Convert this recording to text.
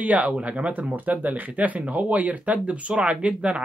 أو الهجمات المرتدة لخيتافي، ان هو يرتد بسرعة جدا.